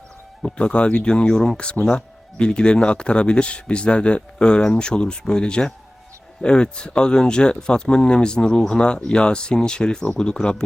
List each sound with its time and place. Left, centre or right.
0.4 s speech: centre